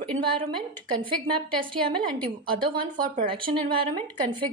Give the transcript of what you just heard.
environment, ConfigMap test YAML, and the other one for production environment, config